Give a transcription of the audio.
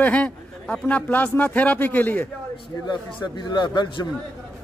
हैं अपना plasma therapy के लिए। बिस्मिल्लाह फी सबीलिल्लाह बेल्जियम।